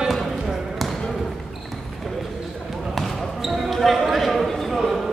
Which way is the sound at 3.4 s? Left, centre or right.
Centre.